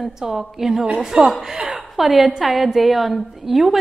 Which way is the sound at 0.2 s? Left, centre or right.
Centre.